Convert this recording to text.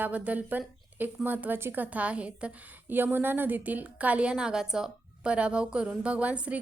याबद्दल पण एक महत्त्वाची कथा आहे. तर यमुना नदीतील कालिया नागाचा पराभव करून भगवान श्री.